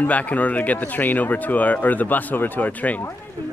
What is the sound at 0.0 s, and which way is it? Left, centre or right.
Speech, left.